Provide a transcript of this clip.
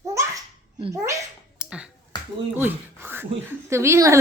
อืม อ่ะ อุ้ย อุ้ย จะวิ่งเลย